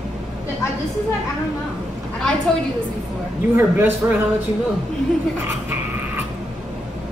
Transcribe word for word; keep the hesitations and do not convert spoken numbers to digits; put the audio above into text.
Th- uh, this is like, I don't know. I, I told you this before. You her best friend, how don't you know?